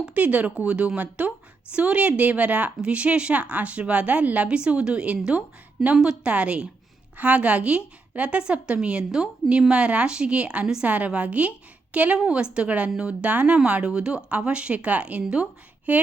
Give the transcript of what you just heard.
ಮುಕ್ತಿ ದೊರಕುವುದು ಮತ್ತು ಸೂರ್ಯದೇವರ ವಿಶೇಷ ಆಶೀರ್ವಾದ ಲಭಿಸುವುದು ಎಂದು ನಂಬುತ್ತಾರೆ. ಹಾಗಾಗಿ ರಥಸಪ್ತಮಿಯಂದು ನಿಮ್ಮ ರಾಶಿಗೆ ಅನುಸಾರವಾಗಿ ಕೆಲವು ವಸ್ತುಗಳನ್ನು ದಾನ ಮಾಡುವುದು ಅವಶ್ಯಕ ಎಂದು.